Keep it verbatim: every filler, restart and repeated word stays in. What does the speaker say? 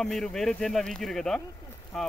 మీరు వేరే చేనులో వీకిరు కదా.